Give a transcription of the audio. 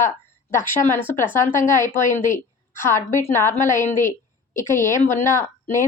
దక్ష మనసు ప్రశాంతంగా అయిపోయింది. Heart beat normal అయింది. ఇక ఏం ఉన్నా నేను.